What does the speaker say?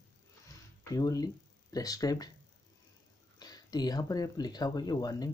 Purely prescribed. तो यहाँ पर लिखा हुआ है कि वार्निंग।